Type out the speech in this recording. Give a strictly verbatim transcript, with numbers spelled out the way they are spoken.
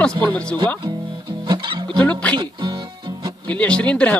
Transport مرزوقه. قلت له prix، قال لي عشرين درهم.